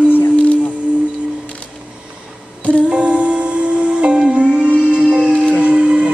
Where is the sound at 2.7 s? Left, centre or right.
Right.